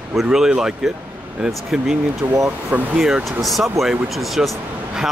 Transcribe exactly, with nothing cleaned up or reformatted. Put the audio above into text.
Would really like it. And it's convenient to walk from here to the subway, which is just